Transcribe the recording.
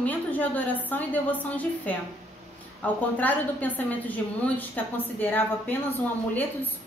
De adoração e devoção de fé. Ao contrário do pensamento de muitos que a consideravam apenas um amuleto de